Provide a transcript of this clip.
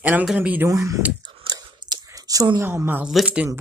And I'm gonna be showing y'all my lifting.